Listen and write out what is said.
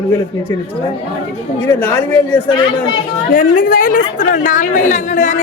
2000 pension ఇచ్చిన ఈయన 4000 చేస్తానేమో. 8000 ఇస్తున్నాడు, 4000 అన్నాడు కానీ.